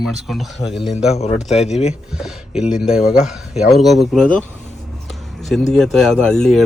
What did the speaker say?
ಮಾಡಿಸ್ಕೊಂಡು ಇಲ್ಲಿಂದ ಹೊರಡ್ತಾ ಇದ್ದೀವಿ. ಇಲ್ಲಿಂದ ಇವಾಗ ಯಾವ್ರಿಗೆ ಹೋಗ್ಬೇಕು ಅದು? ಸಿಂದಗಿ ಹತ್ರ ಯಾವುದೋ ಹಳ್ಳಿ.